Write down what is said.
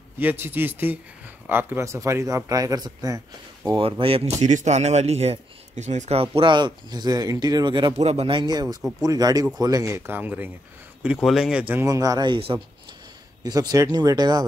ये अच्छी चीज़ थी। आपके पास सफारी तो आप ट्राई कर सकते हैं। और भाई अपनी सीरीज़ तो आने वाली है, इसमें इसका पूरा जैसे इंटीरियर वगैरह पूरा बनाएंगे, उसको पूरी गाड़ी को खोलेंगे, काम करेंगे, पूरी खोलेंगे, जंग वंग आ रहा है, ये सब सेट नहीं बैठेगा।